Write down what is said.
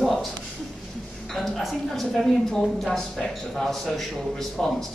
What? And I think that's a very important aspect of our social response.